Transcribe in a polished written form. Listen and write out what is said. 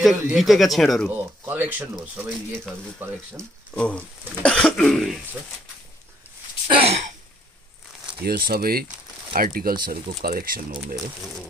बितेका क्षणहरू हो, कलेक्सन हो, सबै लेखहरूको कलेक्सन। यो सबै आर्टिकल्सहरूको कलेक्सन हो मेरो।